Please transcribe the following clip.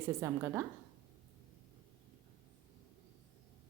వేసేసాం కదా.